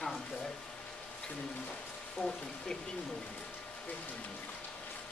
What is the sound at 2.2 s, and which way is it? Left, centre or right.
Speech, left.